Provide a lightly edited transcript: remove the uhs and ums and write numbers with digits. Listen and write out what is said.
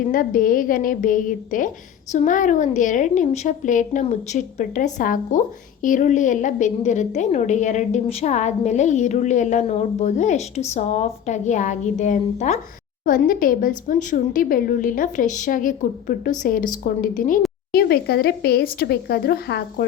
ಬೇಗನೆ ಬೇಯುತ್ತೆ. ಸುಮಾರು ಒಂದು 2 ನಿಮಿಷ ಪ್ಲೇಟ್ನ ಮುಚ್ಚಿಟ್ಬಿಟ್ರೆ ಸಾಕು, ಈರುಳ್ಳಿ ಎಲ್ಲ ಬೆಂದಿರುತ್ತೆ. ನೋಡಿ, 2 ನಿಮಿಷ ಆದಮೇಲೆ ಈರುಳ್ಳಿ ಎಲ್ಲ ನೋಡ್ಬೋದು ಎಷ್ಟು ಸಾಫ್ಟಾಗಿ ಆಗಿದೆ ಅಂತ. 1 ಟೇಬಲ್ ಸ್ಪೂನ್ ಶುಂಠಿ ಬೆಳ್ಳುಳ್ಳಿನ ಫ್ರೆಶ್ ಆಗಿ ಕುಟ್ಬಿಟ್ಟು ಸೇರಿಸ್ಕೊಂಡಿದ್ದೀನಿ. ನೀವು ಬೇಕಾದರೆ ಪೇಸ್ಟ್ ಬೇಕಾದರೂ ಹಾಕ್ಕೊಳ್ಳಿ.